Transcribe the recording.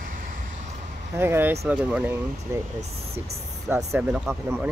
Hi guys, hello, good morning. Today is 7 o'clock in the morning.